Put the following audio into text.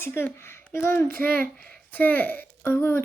지금 이건 제 얼굴.